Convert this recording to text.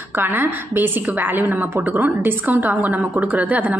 கான பேசிக் வேல்யூ நம்ம போட்டுக்கிறோம். டிஸ்கவுண்ட் அவங்க நம்ம கொடுக்குறது அதை நம்ம.